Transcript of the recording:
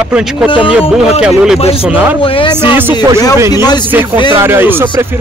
Pra uma dicotomia burra que é Lula e Bolsonaro. Não é, se isso for juvenil, ser contrário a isso, eu prefiro.